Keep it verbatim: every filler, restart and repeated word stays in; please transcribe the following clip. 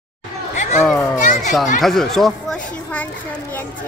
二三，开始说。我喜欢吃面条。